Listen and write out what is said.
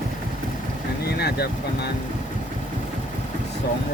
อันนี้น่าจะประมาณ